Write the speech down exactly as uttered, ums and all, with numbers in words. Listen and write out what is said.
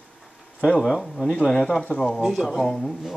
Veel wel, maar niet alleen het achterhoofd, ook Niet alleen. Gewoon.